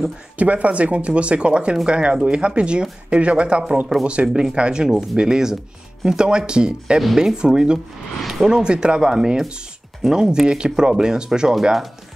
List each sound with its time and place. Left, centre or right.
0.4 s speech: right
4.3 s speech: centre